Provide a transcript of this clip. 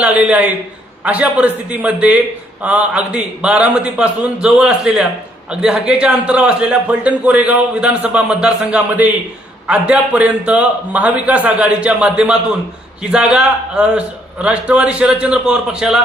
लागलेले आहेत. अशा परिस्थितीमध्ये अगदी बारामतीपासून जवळ असलेल्या, अगदी हाकेच्या अंतरावर असलेल्या फलटण कोरेगाव विधानसभा मतदारसंघामध्ये अद्यापपर्यंत महाविकास आघाडीच्या माध्यमातून ही जागा राष्ट्रवादी शरदचंद्र पवार पक्षाला.